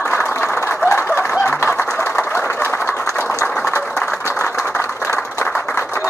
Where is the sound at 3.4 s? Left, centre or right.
Left.